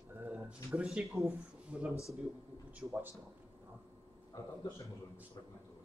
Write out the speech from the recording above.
Z grosików możemy sobie uciubać to, prawda? Ale tam też nie możemy pofragmentować.